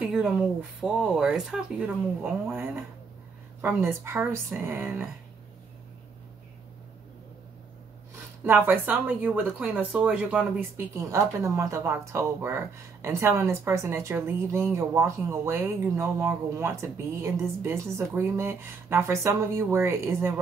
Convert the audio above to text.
For you to move forward. It's time for you to move on from this person. Now, for some of you with the Queen of Swords, you're going to be speaking up in the month of October and telling this person that you're leaving, you're walking away, you no longer want to be in this business agreement. Now, for some of you where it isn't